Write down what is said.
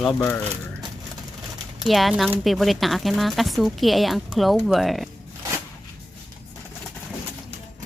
Clover. Yan ang favorite ng aking mga kasuki ay ang clover.